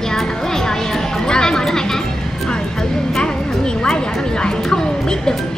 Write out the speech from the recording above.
Giờ thử này rồi, giờ còn muốn cái mỗi đứa hai cái. Rồi thử một cái, thử nhiều quá giờ nó bị loạn không biết được.